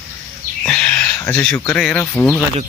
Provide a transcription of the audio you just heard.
अच्छा शुक्र है यार फ़ोन का जो।